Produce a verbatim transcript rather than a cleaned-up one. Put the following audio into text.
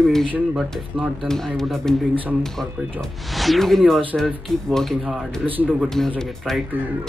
Musician, but if not, then I would have been doing some corporate job. Believe in yourself, keep working hard, listen to good music, and try to.